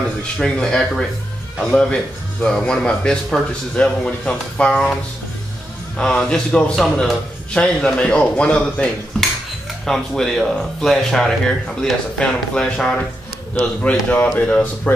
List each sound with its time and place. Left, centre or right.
0.4 s a man's voice: centre
5.9 s a man's voice: centre